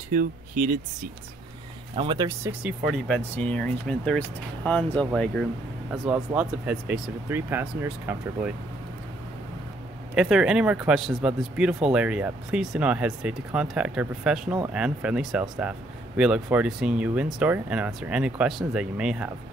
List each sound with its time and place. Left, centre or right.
0.1 s speech: right
2.0 s speech: centre
2.9 s speech: centre
10.1 s speech: centre